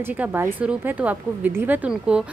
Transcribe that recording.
जी का बाल स्वरूप है, तो आपको विधिवत उनको